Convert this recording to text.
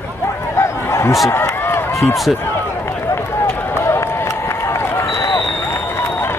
Busick keeps it.